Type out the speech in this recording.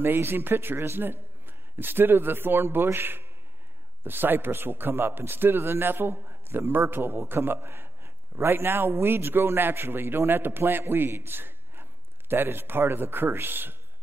Amazing picture, isn't it? Instead of the thorn bush, the cypress will come up. Instead of the nettle, the myrtle will come up. Right now, weeds grow naturally. You don't have to plant weeds. That is part of the curse.